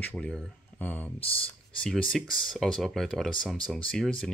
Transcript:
Control your Series 6, also apply to other Samsung series. The